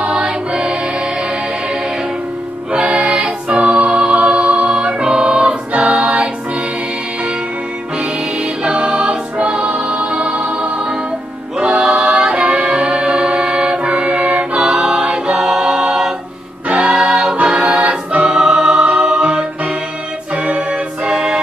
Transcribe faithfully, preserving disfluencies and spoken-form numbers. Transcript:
My way, when sorrows like sea billows roll, whatever my lot, thou hast taught me to say.